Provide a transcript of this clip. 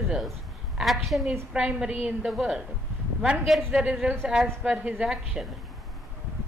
Results. Action is primary in the world. One gets the results as per his actions.